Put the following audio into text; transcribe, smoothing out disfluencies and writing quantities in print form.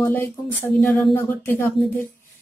আলাইকুম। সাবিনা রান্নাঘর থেকে আপনাদের